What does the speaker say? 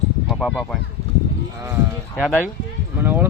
મારા બાપા પાસે. હા. યાદ આવ્યું? મને ઓળખ.